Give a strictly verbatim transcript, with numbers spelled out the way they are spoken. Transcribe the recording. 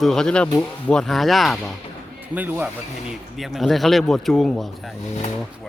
ดูเขาจะเรียกบวบวชหาย่าป่ะ ไม่รู้อ่ะประเพณีเรียกไม่ อันนี้เขาเรียกบวชจูงบ่ ใช่ โอ้ บวช